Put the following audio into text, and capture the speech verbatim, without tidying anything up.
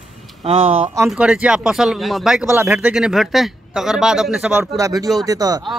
अन्त करै छी। आब फसल बाइकवला भेटतै कि नहि भेटतै तकर बाद अपने सब आओर पूरा वीडियो औतै तऽ।